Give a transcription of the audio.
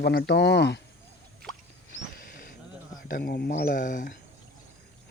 பண்ணட்டும். அடங்க அம்மால.